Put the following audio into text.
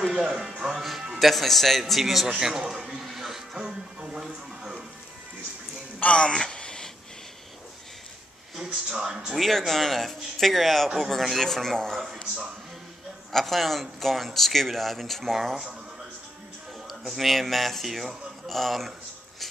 Definitely say the TV's working. We are going to figure out what we're going to do for tomorrow. I plan on going scuba diving tomorrow with me and Matthew.